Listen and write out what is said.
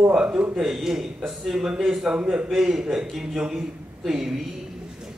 ဝတိုးတက်ရေး အစဉ်မနည်းဆောင်ရွက်ပေးတဲ့ ကင်ဂျုံအီး သေပြီ။